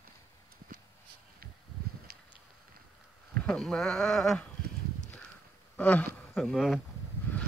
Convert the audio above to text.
అమ్మా అమ్మా.